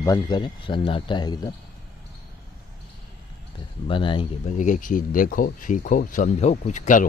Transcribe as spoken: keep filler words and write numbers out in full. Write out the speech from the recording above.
बंद करें, सन्नाटा एकदम। बनाएंगे बस एक एक चीज़ देखो, सीखो, समझो, कुछ करो।